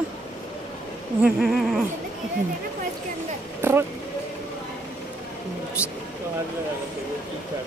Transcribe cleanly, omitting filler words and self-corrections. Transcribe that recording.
तो हाथ लगाना चाहिए।